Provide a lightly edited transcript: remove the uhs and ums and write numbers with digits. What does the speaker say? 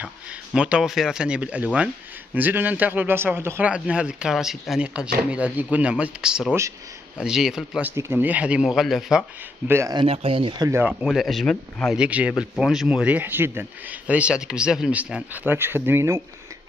متوفرة ثاني بالألوان. نزيدو ننتقلوا لبلاصه واحدة أخرى. عندنا هذه الكراسي الانيقه الجميلة اللي قلنا ما تكسروش، هذه جاية في البلاستيك المليح، هذه مغلفه باناقه يعني حله ولا أجمل. هاي ليك جاية بال éponge مريح جدا، هذا يساعدك بزاف المسلان خاطرك خدمينو.